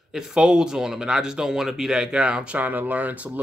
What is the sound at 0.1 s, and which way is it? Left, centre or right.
Speech, centre.